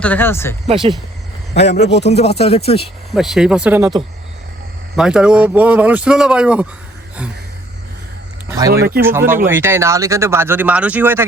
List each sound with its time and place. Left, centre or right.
0.0 s speech: centre
0.7 s speech: centre
1.5 s speech: left
3.2 s speech: centre
8.4 s speech: centre